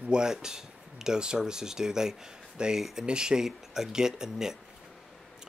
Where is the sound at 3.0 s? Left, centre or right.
Centre.